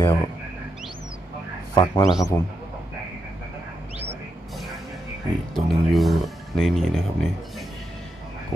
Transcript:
แล้ว ฟักมาแล้วครับผม นี่ตัวหนึ่งอยู่ในนี้นะครับนี่